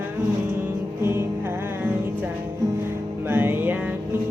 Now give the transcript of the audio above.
งที่หายใจ ไม่อยากมี